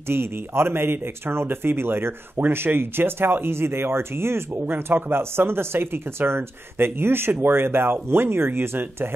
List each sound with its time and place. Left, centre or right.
0.1 s speech: right